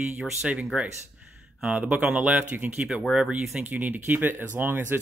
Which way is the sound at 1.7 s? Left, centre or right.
Right.